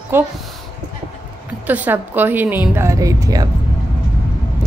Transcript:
को, तो सबको ही नींद आ रही थी अब।